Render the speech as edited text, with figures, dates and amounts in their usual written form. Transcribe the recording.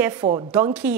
Here for donkey.